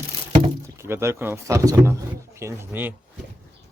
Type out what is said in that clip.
Takie wiaderko nam starcza na 5 dni.